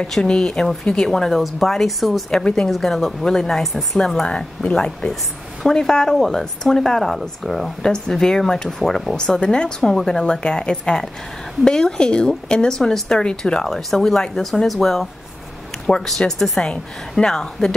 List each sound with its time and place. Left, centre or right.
0.1 s a woman's voice: centre
2.4 s a woman's voice: centre
2.7 s a woman's voice: centre
7.8 s a woman's voice: centre